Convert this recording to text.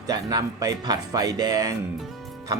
จะนำไปผัดไฟแดงทำ